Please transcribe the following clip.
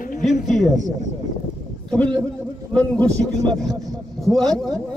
بامتياز. قبل ما نقول شي كلمة بحق فؤاد.